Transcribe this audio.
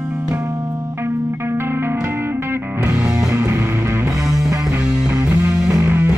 (no speech)